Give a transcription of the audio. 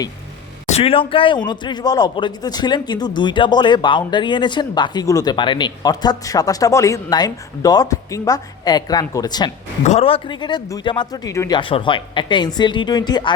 শ্রীলঙ্কায় 29 বল অপরাজিত ছিলেন, কিন্তু দুইটা বলে বাউন্ডারি এনেছেন, বাকিগুলোতে পারেননি। অর্থাৎ 27টা বলই নাইম ডট কিংবা 1 রান করেছেন। ঘরোয়া ক্রিকেটে দুইটা মাত্র টি-20 আসর হয়, একটা এনসিএল টি-20 আর